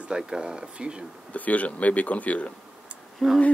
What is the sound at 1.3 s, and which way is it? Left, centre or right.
Speech, left.